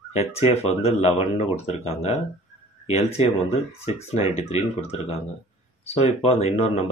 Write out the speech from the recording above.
HCF வந்து 11ன்னு கொடுத்துருக்காங்க. LCM வந்து 693ன்னு கொடுத்துருக்காங்க. ஸோ இப்போ அந்த இன்னொரு நம்பர்.